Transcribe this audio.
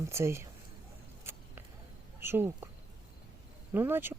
Цей шовк. Ну, наче.